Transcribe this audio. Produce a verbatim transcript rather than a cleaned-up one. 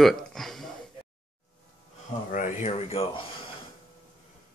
Do it. All right, here we go.